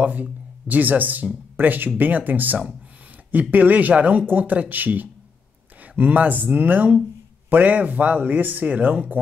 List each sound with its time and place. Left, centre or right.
0.0 s speech: right